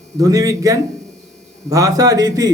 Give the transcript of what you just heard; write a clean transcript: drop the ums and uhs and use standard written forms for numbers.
ধ্বনিবিজ্ঞান, ভাষা রীতি।